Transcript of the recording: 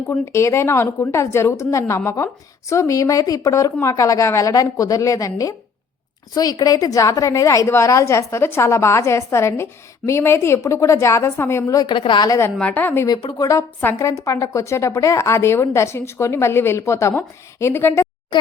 ఏదైనా అనుకుంటే అది జరుగుతుందని నమ్మకం. సో మేమైతే ఇప్పటివరకు మాకు అలాగా వెళ్ళడానికి కుదరలేదండి. సో ఇక్కడైతే జాతర అనేది 5 వారాలు చేస్తారు, చాలా బాగా చేస్తారండి. మేమైతే ఎప్పుడు కూడా జాతర సమయంలో ఇక్కడికి రాలేదన్నమాట. మేము ఎప్పుడు కూడా సంక్రాంతి పండగకు వచ్చేటప్పుడే ఆ దేవుడిని దర్శించుకొని మళ్ళీ వెళ్ళిపోతాము. ఎందుకంటే